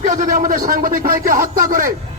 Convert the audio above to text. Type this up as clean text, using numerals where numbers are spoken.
যদি আমাদের সাংবাদিক ভাইকে হত্যা করে।